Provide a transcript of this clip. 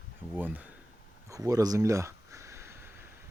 Вон. Хвора земля.